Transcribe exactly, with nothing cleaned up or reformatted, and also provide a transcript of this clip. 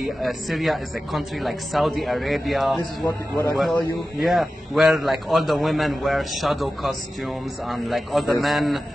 Uh, Syria is a country like Saudi Arabia. This is what what I Where- tell you. Yeah, where like all the women wear shadow costumes and like all the Yes. men.